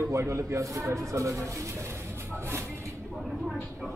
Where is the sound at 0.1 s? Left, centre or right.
Right.